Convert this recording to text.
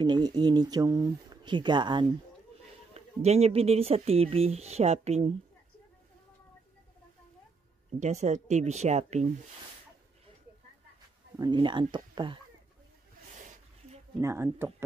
Pinaiinit yung higaan. Diyan niya binili sa TV shopping. Diyan sa TV shopping. Inaantok pa. Inaantok pa.